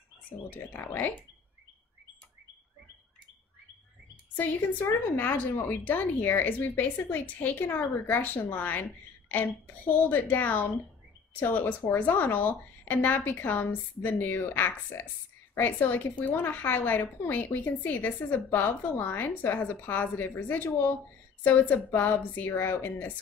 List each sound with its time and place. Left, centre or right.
0.5 s a woman's voice: left
4.4 s a woman's voice: left